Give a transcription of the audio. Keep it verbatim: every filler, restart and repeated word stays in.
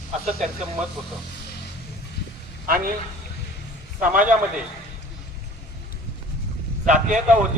असं त्यांचं मत होतं. आणि समाजामध्ये जातीयता होती.